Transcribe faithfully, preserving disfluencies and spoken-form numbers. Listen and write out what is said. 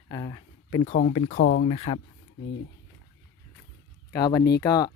อ่าเป็นคลองเป็นคลองนะครับนี่ ก็วันนี้ก็